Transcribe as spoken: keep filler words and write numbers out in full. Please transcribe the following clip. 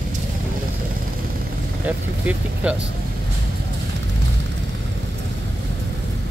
F two fifty Custom.